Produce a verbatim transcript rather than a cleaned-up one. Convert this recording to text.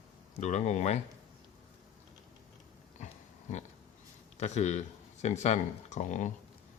ดูแล้วงงไหม เนี่ย ก็คือเส้นสั้นของ